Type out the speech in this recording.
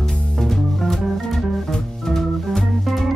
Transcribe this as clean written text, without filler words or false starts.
(no speech)